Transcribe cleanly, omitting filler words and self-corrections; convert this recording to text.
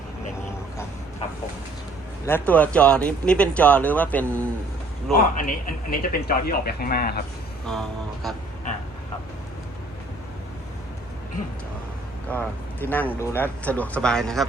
อะไรอย่างนี้ อ๋อครับ ครับผม และตัวจอนี้นี่เป็นจอหรือว่าเป็นรูป อ๋ออันนี้จะเป็นจอที่ออกไปข้างหน้าครับ อ๋อครับ อ่าครับ จอก็ที่นั่งดูแล้วสะดวกสบายนะครับ